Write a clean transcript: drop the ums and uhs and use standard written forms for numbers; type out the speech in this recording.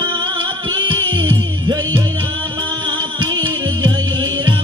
પીર, જય રામા પીર, જય.